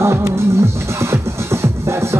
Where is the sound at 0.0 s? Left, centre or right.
Right.